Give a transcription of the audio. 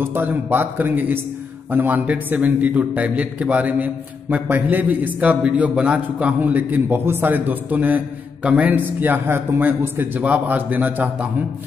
दोस्तों आज हम बात करेंगे इस अनवांटेड 72 टैबलेट के बारे में। मैं पहले भी इसका वीडियो बना चुका हूं, लेकिन बहुत सारे दोस्तों ने कमेंट्स किया है तो मैं उसके जवाब आज देना चाहता हूं।